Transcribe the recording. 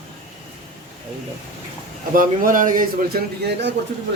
അപ്പോൾ അമ്മിമോനാണ് ഗൈസ് വെളിച്ചെണ്ണ ഇട്ടിരിക്കുന്നത്. കുറച്ചുകൂടി.